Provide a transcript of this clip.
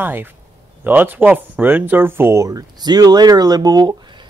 That's what friends are for. See you later, Libu.